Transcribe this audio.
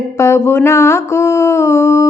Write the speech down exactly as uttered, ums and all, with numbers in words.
చెప్పవు నాకు.